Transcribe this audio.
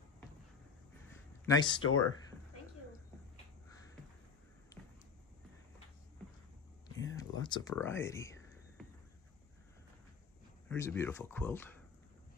Nice store. Thank you. Yeah, lots of variety. Here's a beautiful quilt.